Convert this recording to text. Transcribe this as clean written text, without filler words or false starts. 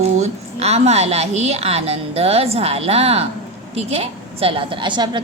आम्हालाही आनंद झाला. ठीक आहे, चला तर अशा प्रकारे.